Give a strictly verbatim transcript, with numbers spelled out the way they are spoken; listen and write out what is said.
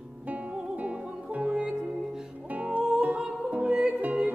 Oh, come quickly, oh, come quickly.